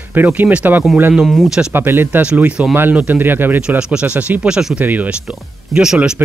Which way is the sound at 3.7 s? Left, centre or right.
Right.